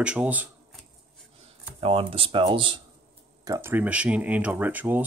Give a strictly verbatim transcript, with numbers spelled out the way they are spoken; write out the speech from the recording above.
Rituals. Now on to the spells. Got three Machine Angel Rituals.